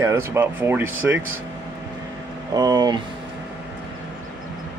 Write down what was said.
Yeah, that's about 46.